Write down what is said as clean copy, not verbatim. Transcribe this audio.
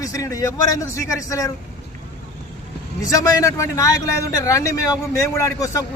విసిరిండు. ఎవరు ఎందుకు స్వీకరిస్తలేరు? నిజమైనటువంటి నాయకులు ఏది ఉంటే రండి, మేము కూడా ఆడికి వస్తాం.